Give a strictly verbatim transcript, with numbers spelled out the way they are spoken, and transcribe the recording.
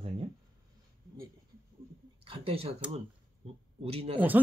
선생님? 간단히 생각하면 우- 우리나라 어,